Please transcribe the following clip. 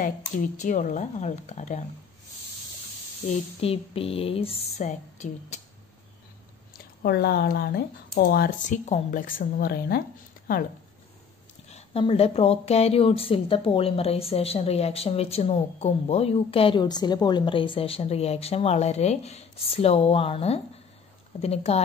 Activity ഉള്ള ആൾക്കാരാണ്. ATPase activity ഉള്ള ആളാണ് ORC complex എന്ന് പറയുന്ന ആൾ. നമ്മളുടെ പ്രോകാരിയോട്സിലത്തെ പോളിമറൈസേഷൻ റിയാക്ഷൻ വെച്ച് നോക്കുമ്പോൾ യൂകാരിയോട്സിലെ പോളിമറൈസേഷൻ റിയാക്ഷൻ വളരെ സ്ലോ ആണ്. അതിന്